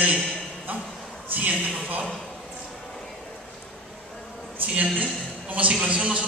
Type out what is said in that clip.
Día, ¿no? Siguiente, por favor. Siguiente. Como Cicloacción nosotros